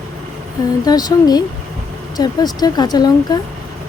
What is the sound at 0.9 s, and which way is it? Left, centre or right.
Speech, centre.